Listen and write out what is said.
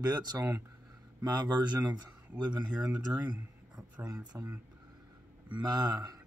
Bits on my version of living here in the dream from my